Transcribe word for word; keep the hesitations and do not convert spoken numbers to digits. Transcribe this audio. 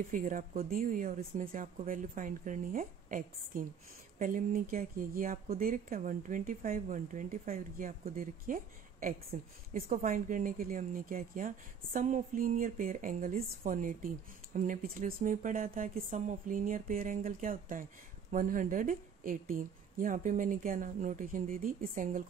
Figure आपको दी हुई है और इसमें से आपको वैल्यू फाइंड करनी है एक्स की। पहले हमने क्या किया, ये आपको दे रखा है one twenty five, one twenty five और ये आपको दे रखी है एक्स। इसको फाइंड करने के लिए हमने क्या किया, sum of linear pair angle is one eighty. हमने पिछले उसमें भी पढ़ा था कि sum of linear pair angle क्या होता है, one hundred eighty. यहाँ पे मैंने क्या नोटेशन दे दी, इस एंगल।